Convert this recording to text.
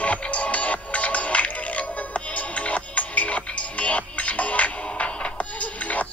(no speech)